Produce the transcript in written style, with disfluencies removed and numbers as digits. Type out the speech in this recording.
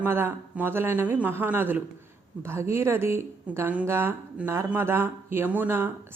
నర్మద మొదలైనవి మహానదులు. భగీరథి, గంగా, నర్మద, యమున,